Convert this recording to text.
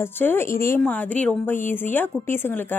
இதே மாதிரி ரொம்ப ஈஸியாக குட்டீஸுங்களுக்கு.